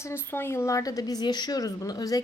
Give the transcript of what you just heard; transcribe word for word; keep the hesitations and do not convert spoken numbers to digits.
Son yıllarda da biz yaşıyoruz bunu. Özellikle.